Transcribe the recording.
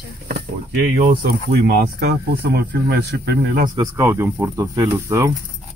Ok, eu o să-mi pui masca, poți să mă filmezi și pe mine, las că-ți caut eu în portofelul tău.